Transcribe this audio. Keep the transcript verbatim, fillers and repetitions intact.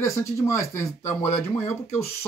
Interessante demais tentar molhar de manhã, porque o sol